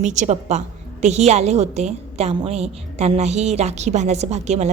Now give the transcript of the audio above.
मम्मीचे पप्पा तेही आले होते, त्यामुळे त्यांनाही राखी बांधायचं भाग्य मला.